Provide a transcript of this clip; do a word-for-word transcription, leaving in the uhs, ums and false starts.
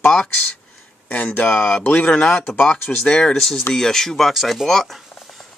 Box, and uh, believe it or not, the box was there. This is the uh, shoe box I bought.